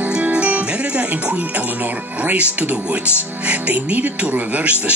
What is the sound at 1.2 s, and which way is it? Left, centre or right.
Speech, right.